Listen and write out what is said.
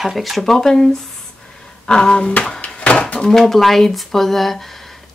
Have extra bobbins, more blades for the